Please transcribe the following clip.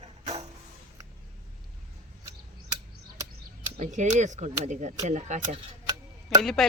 మంచిగా చేసుకుంటుంది ఇక చిన్న కాచ. ఎల్లిపాయలు.